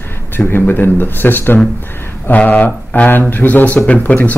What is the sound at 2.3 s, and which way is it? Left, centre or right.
A man's voice, left.